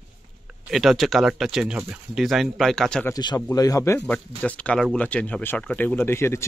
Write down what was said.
এটা হচ্ছে কালারটা চেঞ্জ হবে, ডিজাইন প্রায় কাছাকাছি সবগুলোই হবে, বাট জাস্ট কালারগুলো চেঞ্জ হবে। শর্টকাট এগুলো দেখিয়ে দিচ্ছি।